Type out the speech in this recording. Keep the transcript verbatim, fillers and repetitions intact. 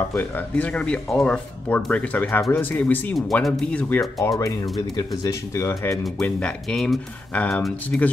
But uh, these are gonna be all of our board breakers that we have. Realistically, if we see one of these, we are already in a really good position to go ahead and win that game. Um, just because